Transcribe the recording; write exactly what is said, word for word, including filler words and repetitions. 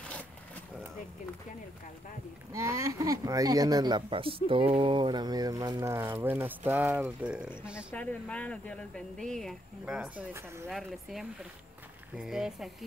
De Cristian el Calvario. Ahí viene la pastora, mi hermana. Buenas tardes. Buenas tardes, hermanos. Dios los bendiga. Un gusto de saludarles siempre. Sí. Ustedes aquí.